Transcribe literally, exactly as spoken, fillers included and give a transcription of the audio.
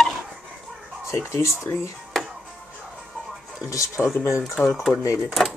Take these three and just plug them in, color coordinated.